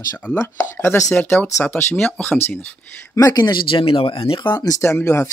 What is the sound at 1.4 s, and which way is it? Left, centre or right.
Speech, left.